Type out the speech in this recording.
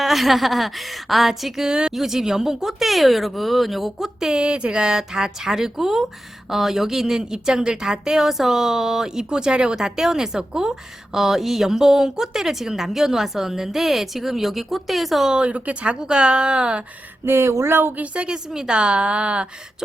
아, 지금 이거 지금 연봉 꽃대예요, 여러분. 요거 꽃대 제가 다 자르고 여기 있는 잎장들 다 떼어서 잎꽂이 하려고 다 떼어냈었고 이 연봉 꽃대를 지금 남겨놓았었는데 지금 여기 꽃대에서 이렇게 자구가 네, 올라오기 시작했습니다.